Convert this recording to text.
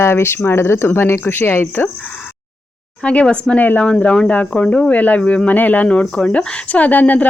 Wish ಮಾಡಿದ್ರು. ತುಂಬಾ ಖುಷಿ ಆಯಿತು. ಹಾಗೆ ಹೊಸ್ಮನೆ ಎಲ್ಲ ಒಂದು ರೌಂಡ್ ಹಾಕ್ಕೊಂಡು ಎಲ್ಲ ಮನೆ ಎಲ್ಲ ನೋಡಿಕೊಂಡು, ಸೊ ಅದಾದ ನಂತರ.